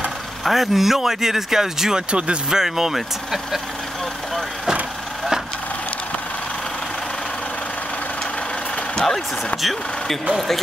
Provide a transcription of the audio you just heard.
I had no idea this guy was Jew until this very moment. Alex is a Jew. No, thank you.